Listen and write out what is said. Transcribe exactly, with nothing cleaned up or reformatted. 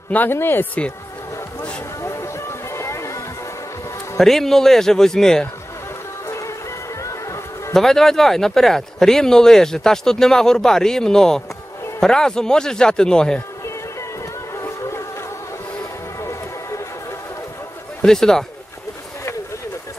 Нагнися. Рівно лижі возьми. Давай, давай, давай, наперед. Рівно лижі. Та ж тут нема горба, рівно. Разом можеш взяти ноги? Ходи сюди.